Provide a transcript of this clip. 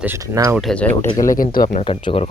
সেটা না উঠে যায়। উঠে গেলে কিন্তু আপনার কার্যকর।